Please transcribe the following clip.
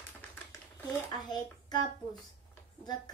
हे आहे कापूस.